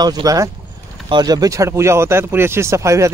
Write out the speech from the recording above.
हो चुका है। और जब भी छठ पूजा होता है तो पूरी अच्छी सफाई हो जाती।